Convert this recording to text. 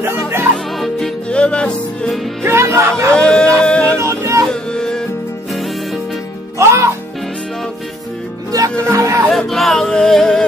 Que la Oh! Déclaré.